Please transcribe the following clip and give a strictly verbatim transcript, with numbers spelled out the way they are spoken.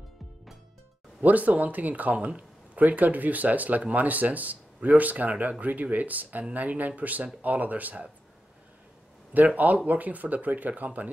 What is the one thing in common credit card review sites like MoneySense, Rewards Canada, Greedy Rates, and ninety-nine percent all others have? They're all working for the credit card companies.